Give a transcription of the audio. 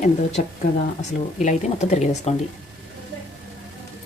ఎంతో చక్కగా అసలు ఇలా అయితే మొత్తం తిరిగేసుకోండి.